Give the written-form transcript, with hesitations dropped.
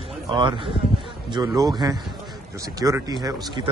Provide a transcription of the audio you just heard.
और जो लोग हैं, जो सिक्योरिटी है उसकी।